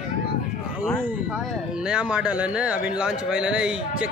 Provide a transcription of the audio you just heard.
उ नया मॉडल है ना, अभी लॉन्च भइल है ना, ई चेक।